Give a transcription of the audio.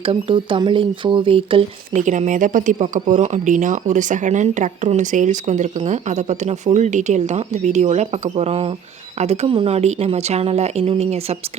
Welcome to Tamil Info Vehicle. இன்றைக்கி நம்ம எதை பற்றி பார்க்க போகிறோம் அப்படின்னா, ஒரு second hand tractor ஒன்று சேல்ஸ்க்கு வந்திருக்குங்க. அதை பற்றின ஃபுல் டீட்டெயில் தான் இந்த வீடியோவில் பார்க்க போகிறோம். அதுக்கு முன்னாடி நம்ம சேனலை இன்னும் நீங்கள் சப்ஸ்கிரைப்